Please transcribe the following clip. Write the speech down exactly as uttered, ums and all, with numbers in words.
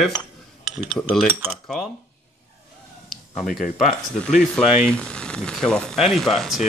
We put the lid back on and we go back to the blue flame. We kill off any bacteria.